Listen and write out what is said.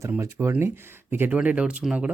మర్చిపోండి. మీకు ఎటువంటి డౌట్స్ ఉన్నా కూడా.